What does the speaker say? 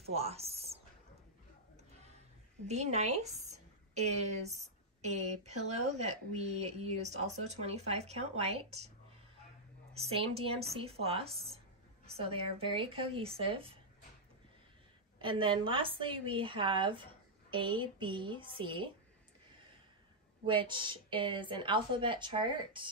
Floss. Be Nice is a pillow that we used also 25 count white, same DMC floss, so they are very cohesive. And then lastly, we have ABC, which is an alphabet chart.